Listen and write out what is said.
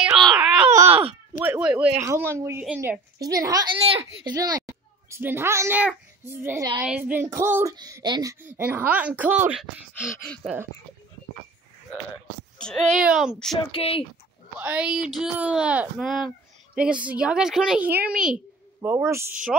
Ah! Wait, wait, wait. How long were you in there? It's been hot in there. It's been hot in there. It's been cold and hot and cold. Damn, Chucky. Why you do that, man? Because y'all guys couldn't hear me. But we're sorry.